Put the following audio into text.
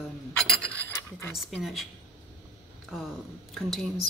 Because spinach contains